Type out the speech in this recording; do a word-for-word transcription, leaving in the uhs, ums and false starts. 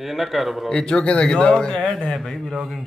ये ना कर। ये चौके दा किताब है। ऐड है भाई व्लॉगिंग।